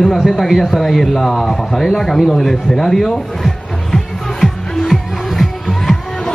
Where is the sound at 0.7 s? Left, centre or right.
Centre.